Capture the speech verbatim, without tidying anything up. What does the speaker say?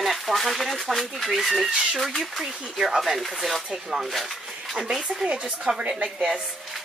At four hundred and twenty degrees, make sure you preheat your oven because it'll take longer. And basically I just covered it like this.